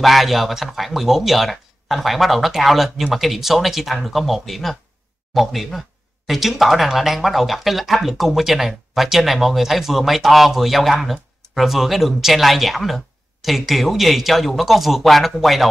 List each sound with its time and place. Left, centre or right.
0.0 s speech: centre